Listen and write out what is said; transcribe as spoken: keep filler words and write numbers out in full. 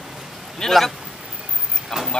Pulang. Ini dekat Kampung.